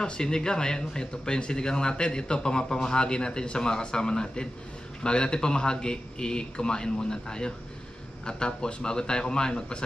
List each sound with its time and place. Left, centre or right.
0.0 s speech: centre